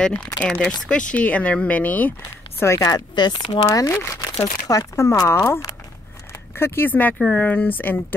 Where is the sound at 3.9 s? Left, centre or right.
Left.